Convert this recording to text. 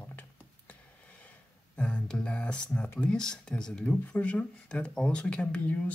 And last not least, there's a loop version that also can be used.